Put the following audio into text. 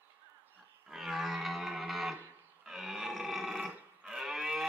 (no speech)